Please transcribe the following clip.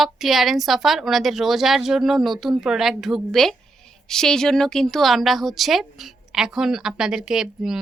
Clearance offer, ওনাদের রোজার জন্য নতুন প্রোডাক্ট ঢুকবে, সেই জন্য কিন্তু আমরা হচ্ছে এখন আপনাদেরকে।